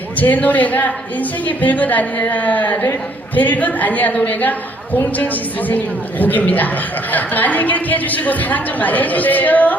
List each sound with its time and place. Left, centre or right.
0.2 s a woman's voice: left